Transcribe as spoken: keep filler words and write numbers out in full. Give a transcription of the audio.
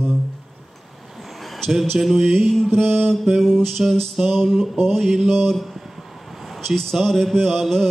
Cel ce nu intră pe ușă în staul oilor, ci sare pe alături.